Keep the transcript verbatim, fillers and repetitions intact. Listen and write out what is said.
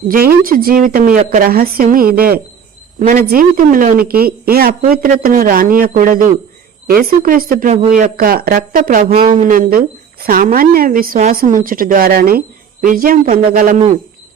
జయించు జీవితం యొక్క రహస్యము ఇదే. మన జీవితంలోనికి ఏ అపవిత్రతను రానియకూడదు. యేసుక్రీస్తు ప్రభు యొక్క రక్త ప్రభావమునందు సామాన్య విశ్వాసముంచుట ద్వారానే విజయం పొందగలము.